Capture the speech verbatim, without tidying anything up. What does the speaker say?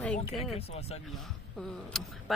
My God. Mm.